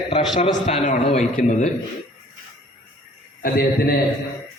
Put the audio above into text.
Treasurer സ്ഥാനമാണ് വഹിക്കുന്നത്. അദ്ദേഹത്തിന്.